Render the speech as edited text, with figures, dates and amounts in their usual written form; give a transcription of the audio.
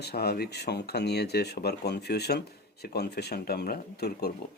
স্বাভাবিক সংখ্যা নিয়ে যে সবার কনফিউশন, সে কনফিউশনটা আমরা দূর করব।